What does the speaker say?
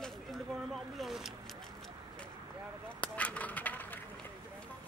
In de warme ambulance. Ja, dat dacht ik al.